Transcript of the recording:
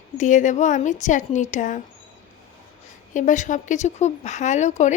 দিয়ে দেব আমি চাটনিটা। এবার সব কিছু খুব ভালো করে।